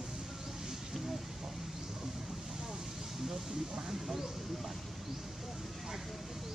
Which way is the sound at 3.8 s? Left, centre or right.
Centre.